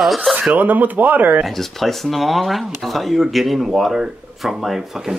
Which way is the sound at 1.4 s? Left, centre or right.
Centre.